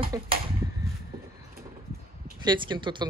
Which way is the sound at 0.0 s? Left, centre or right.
Centre.